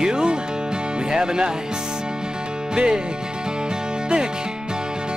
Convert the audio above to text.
You, we have a nice, big, thick,